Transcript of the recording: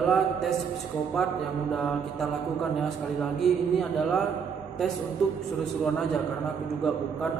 Tes psikopat yang udah kita lakukan ya. Sekali lagi ini adalah tes untuk seru-seruan aja karena aku juga bukan